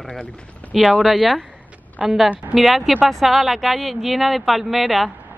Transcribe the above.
Y ahora ya, andar. Mirad qué pasada la calle llena de palmeras.